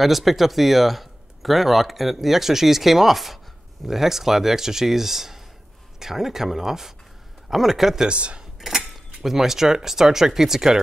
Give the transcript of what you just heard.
I just picked up the Graniterock and the extra cheese came off. The HexClad, the extra cheese kind of coming off. I'm gonna cut this with my Star Trek pizza cutter.